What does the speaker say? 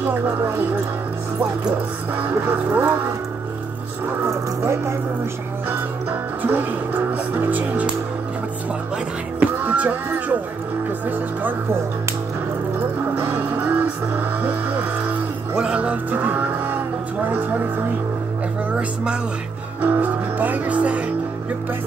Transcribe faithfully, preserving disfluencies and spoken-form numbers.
I love a lot of work, sweat go. Because for over, I want to be right by Marisha, two hands, nothing to change it, to put the spotlight on it, to jump for joy, because this is part four. This is what I love to do in twenty twenty-three and for the rest of my life is to be by your side, your best.